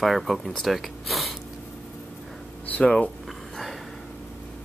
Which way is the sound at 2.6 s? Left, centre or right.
Left.